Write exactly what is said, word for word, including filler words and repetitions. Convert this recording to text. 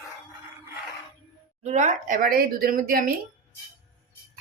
বন্ধুরা, এবারে এই দুধের মধ্যে আমি।